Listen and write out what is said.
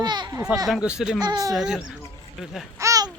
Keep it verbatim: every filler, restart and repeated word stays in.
Ufaktan göstereyim ben size her yeri. Böyle.